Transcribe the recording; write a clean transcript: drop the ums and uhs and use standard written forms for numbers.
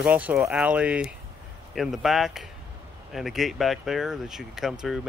There's also an alley in the back and a gate back there that you can come through.